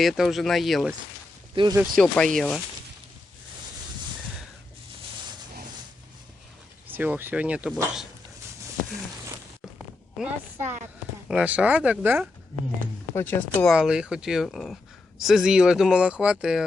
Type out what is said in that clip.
Это уже наелась. Ты уже все поела. Все, все, нету больше. Лошадка. Лошадок, да? Почастували, хоч і все з'їла, думала, хватить.